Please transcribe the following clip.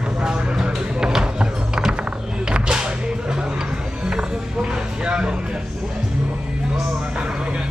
Yeah.